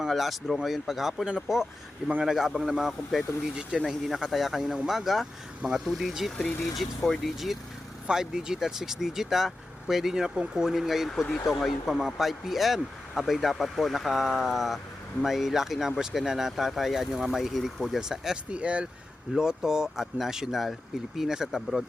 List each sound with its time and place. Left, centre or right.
0.0 s speech: centre
18.5 s speech: centre